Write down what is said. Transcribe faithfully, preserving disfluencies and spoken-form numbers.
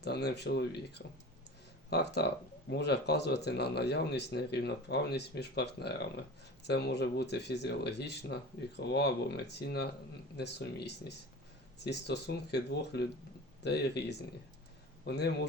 Даним чоловіком. Карта може вказувати на наявність нерівноправність між партнерами. Це може бути фізіологічна, вікова або емоційна несумісність. Ці стосунки двох людей різні. Вони можуть.